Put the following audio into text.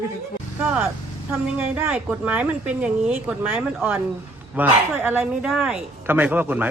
ก็ทำยังไงได้กฎหมายมันเป็นอย่างนี้ กฎหมายมันอ่อน ว่า ช่วยอะไรไม่ได้ ทำไมเขาว่ากฎหมาย